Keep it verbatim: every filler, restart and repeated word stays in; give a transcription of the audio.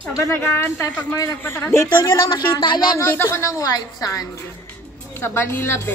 Aba nag-aantay pag may nagpatara. Dito nyo lang makita yan. Dito. Nanonood ako ng White Sand sa Vanilla Bay.